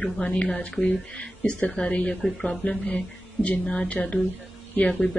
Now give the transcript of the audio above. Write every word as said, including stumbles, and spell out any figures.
रूहानी इलाज, कोई इस्तिखारे या कोई प्रॉब्लम है, जिन्नात, जादू या कोई।